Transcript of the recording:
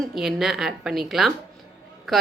எண்ணெய் ஆட் பண்ணிக்கலாம்.